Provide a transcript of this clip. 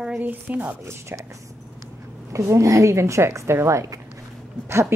Already seen all these tricks. Because they're not even tricks, they're like puppy.